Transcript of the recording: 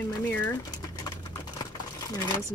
In my mirror. Here it is.